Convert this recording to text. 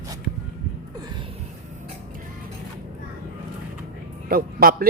ต้องปรับ